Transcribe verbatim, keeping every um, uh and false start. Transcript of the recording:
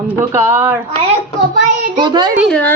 অন্ধকার। কোথায়?